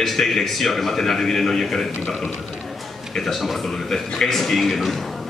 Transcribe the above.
Besteei lekzioak ematen ari diren horiek ere egin beharko lukete. Eta esan beharko lukete, gaizki egin genuen.